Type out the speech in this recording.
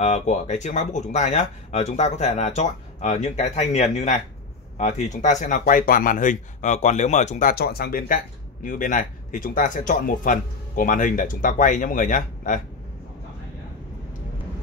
Của cái chiếc MacBook của chúng ta nhé. Chúng ta có thể là chọn những cái thanh liền như này thì chúng ta sẽ là quay toàn màn hình. Còn nếu mà chúng ta chọn sang bên cạnh như bên này thì chúng ta sẽ chọn một phần của màn hình để chúng ta quay nhé mọi người nhé. Đây.